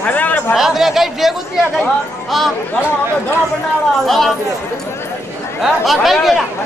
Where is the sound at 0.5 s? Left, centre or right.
Centre.